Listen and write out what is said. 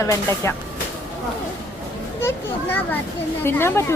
വെണ്ടയ്ക്ക തിന്നാൻ പറ്റൂല.